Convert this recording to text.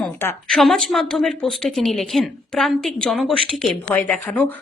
মমতা। সমাজ মাধ্যমের পোস্টে তিনি লেখেন, প্রান্তিক জনগোষ্ঠীকে ভয় দেখানো।